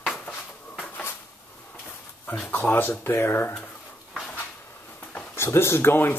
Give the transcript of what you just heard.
There's a closet there. So this is going